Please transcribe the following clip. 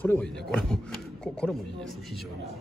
これもいいね。これもいいですね、非常に。